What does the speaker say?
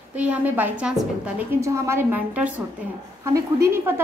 तो ये हमें बाई चांस मिलता है। लेकिन जो हमारे मेंटर्स होते हैं, हमें खुद ही नहीं पता।